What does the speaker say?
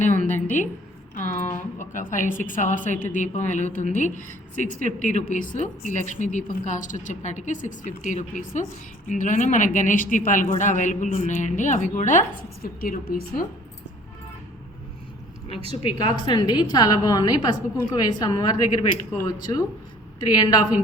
ఉందండి. ఒక 5-6 అవర్స్ అయితే దీపం వెలుగుతుంది. 650 రూపీస్. ఈ లక్ష్మీ దీపం కాస్ట్ వచ్చేపాటికి 650 రూపీస్. ఇందులోనే మన గణేష్ దీపాలు కూడా అవైలబుల్ ఉన్నాయండి. అవి కూడా 650 rupees. Next peacocks అండి, చాలా బాగున్నాయి. పసుపు కుంకుమ వేసి అమ్మవారి దగ్గర పెట్టుకోవచ్చు. 3.5.